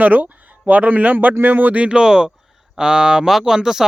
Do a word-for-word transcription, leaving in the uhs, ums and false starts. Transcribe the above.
Water melon. But మేము దీంట్లో ఆ, మాకు అంత.